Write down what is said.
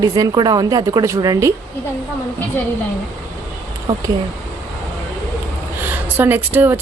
Design కూడా ఉంది, అది కూడా చూడండి. ఇదంతా మనకి zari line. Okay, so next.